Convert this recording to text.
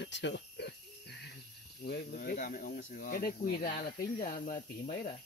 Cái đấy quy ra là tính ra mà tỷ mấy rồi.